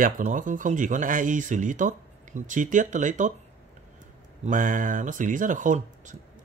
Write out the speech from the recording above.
Đẹp của nó cũng không chỉ có AI xử lý tốt, chi tiết nó lấy tốt, mà nó xử lý rất là khôn.